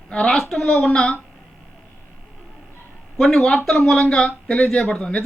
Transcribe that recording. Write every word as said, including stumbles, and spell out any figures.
రాష్ట్రంలో ఉన్న కొన్ని వార్తల మూలంగా తెలియజేయబడుతుంది.